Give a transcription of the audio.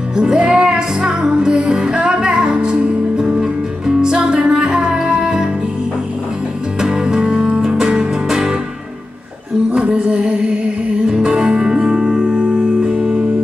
There's something about you, something I need. And what does that make me?